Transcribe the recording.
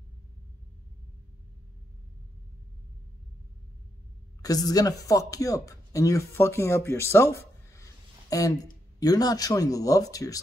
Because it's going to fuck you up. And you're fucking up yourself. And you're not showing love to yourself.